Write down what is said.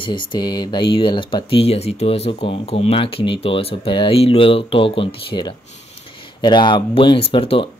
De ahí de las patillas y todo eso con máquina y todo eso, pero ahí luego todo con tijera. Era buen experto.